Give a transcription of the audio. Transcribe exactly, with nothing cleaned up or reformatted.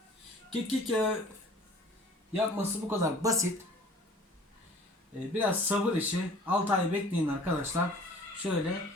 Kekik yağı yapması bu kadar basit. Biraz sabır işi. altı ay bekleyin arkadaşlar. Şöyle.